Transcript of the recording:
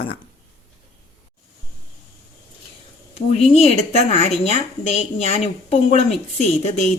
പുഴുങ്ങിയെടുത്ത നാരങ്ങ ദേ ഞാൻ ഉപ്പും കൂടെ മിക്സ് ചെയ്ത് ദേ.